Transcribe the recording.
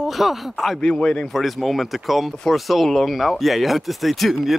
I've been waiting for this moment to come for so long now. Yeah, you have to stay tuned. You